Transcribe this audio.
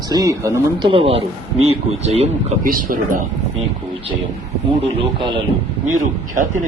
శ్రీ హనుమంతుల వారు మీకు జయం కపీశ్వరుడా, మీకు జయం. మూడు లోకాలలో మీరు ఖ్యాతిని.